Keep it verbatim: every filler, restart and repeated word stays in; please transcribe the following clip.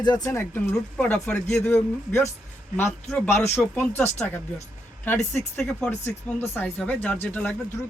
যাচ্ছেন একদম লুটপাট অফারে দিয়ে দেবে ভিউয়ার্স, মাত্র বারোশো পঞ্চাশ টাকা viewers. Thirty six থেকে ফর্টি সিক্স পর্যন্ত সাইজ হবে। যার যেটা লাগবে দ্রুত।